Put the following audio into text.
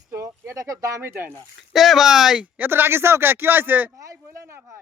তো এটা কেউ দামই দেয় না। এ ভাই, এত রাগিস কে? কি হয়েছে? ভাই বলে না ভাই।